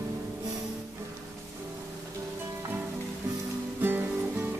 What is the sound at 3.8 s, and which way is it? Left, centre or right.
Music, right.